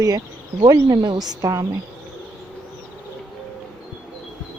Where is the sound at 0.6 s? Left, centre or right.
Right.